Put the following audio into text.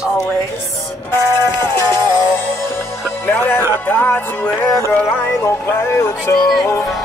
Always. Now that I got you here, girl, I ain't gon' play with you.